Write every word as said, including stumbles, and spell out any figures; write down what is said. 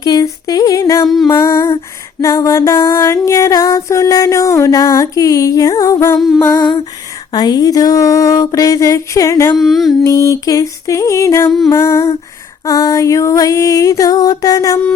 నీకిస్తేనమ్మా, నవధాన్య రాసులను నాకియ్యవమ్మా. ఐదో ప్రదక్షిణం నీకిస్తేనమ్మా, ఆయువైదోతనం.